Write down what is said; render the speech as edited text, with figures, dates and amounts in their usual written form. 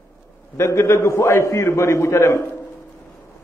Dëgg-dëgg fu ay fiir bari bu ca dem.